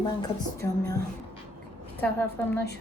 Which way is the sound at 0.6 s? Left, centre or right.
Right.